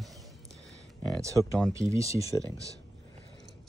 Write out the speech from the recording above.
And it's hooked on PVC fittings.